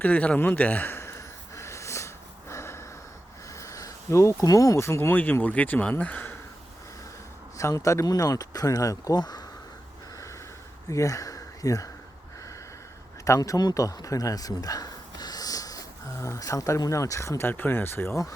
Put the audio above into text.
잘 없는데 요 구멍은 무슨 구멍인지 모르겠지만 상다리 문양을 표현하였고, 이게 당초문도 표현하였습니다. 상다리 문양을 참 잘 표현했어요.